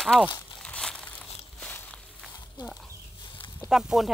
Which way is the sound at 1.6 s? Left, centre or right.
Centre.